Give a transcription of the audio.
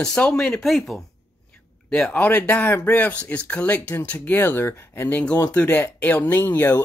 So many people that all their dying breaths is collecting together and then going through that El Nino.